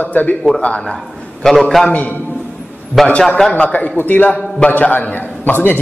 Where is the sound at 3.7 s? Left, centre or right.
Left.